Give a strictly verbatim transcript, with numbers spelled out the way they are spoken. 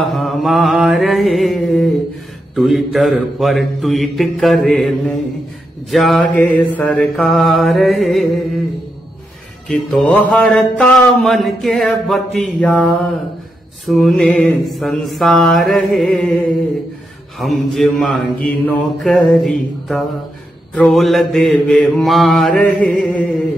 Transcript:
हमार हे। ट्विटर पर ट्वीट करेले जागे सरकार हे। कि तोहर तामन के बतिया सुने संसार हे। हम जे मांगी नौकरी ता ट्रोल देवे मार हे।